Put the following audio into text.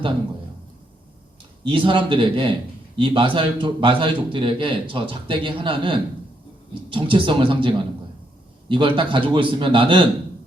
거예요. 이 사람들에게, 이 마사이족들에게 저 작대기 하나는 정체성을 상징하는 거예요. 이걸 딱 가지고 있으면 나는